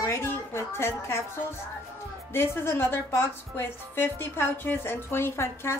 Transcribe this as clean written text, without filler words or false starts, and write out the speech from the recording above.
Already with 10 capsules. This is another box with 50 pouches and 25 capsules.